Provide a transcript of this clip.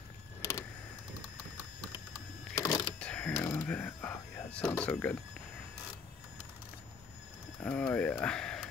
Right there a little bit. Oh yeah, it sounds so good. Oh yeah.